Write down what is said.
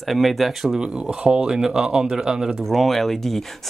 I made actually a hole in under the wrong LED.